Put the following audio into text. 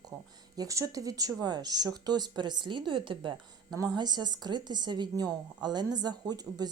Якщо ти відчуваєш, що хтось переслідує тебе, намагайся скритися від нього, але не заходь у